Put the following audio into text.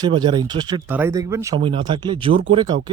বা যারা ইন্টারেস্টেড তারাই দেখবেন, সময় না থাকলে জোর করে কাউকে।